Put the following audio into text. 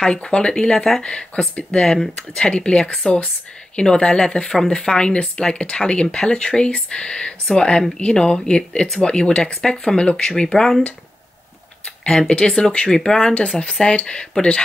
High quality leather, because the Teddy Blake source, you know, their leather from the finest, like Italian pelletries. So, you know, it's what you would expect from a luxury brand. It is a luxury brand, as I've said, but it